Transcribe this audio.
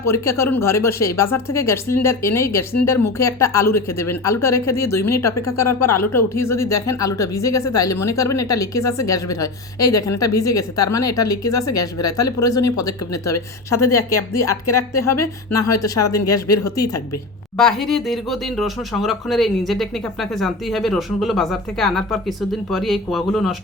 পরীক্ষা করুন ঘরে বসে। বাজার থেকে গ্যাস সিলিন্ডার এনেই গ্যাস সিলিন্ডার মুখে একটা আলু রেখে দেবেন। আলুটা রেখে দিয়ে 2 মিনিট অপেক্ষা করার পর আলুটা উঠিয়ে যদি দেখেন আলুটা ভিজে গেছে, তাহলে মনে করবেন এটা লিকেজ আছে, গ্যাস বের হয়। এই দেখেন এটা ভিজে গেছে, তার মানে এটা লিকেজ আছে, গ্যাস বের হয়। তাহলে প্রয়োজনীয় পদক্ষেপ নিতে হবে, সাথে দিয়ে ক্যাপ দিয়ে আটকে রাখতে হবে, না হয়তো সারাদিন গ্যাস বের হতেই থাকবে। বাহিরে দীর্ঘদিন রসুন সংরক্ষণের এই নিজের টেকনিক আপনাকে জানতেই হবে। রসুনগুলো বাজার থেকে আনার পর কিছুদিন পরই এই কোয়াগুলো নষ্ট।